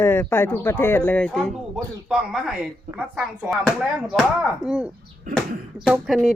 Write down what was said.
ไปทุกประเทศเลยติ ความรู้บ่ถูกต้องมาให้มาสั่งสอนโมงแลงพุ่นบ่ ตกคณิต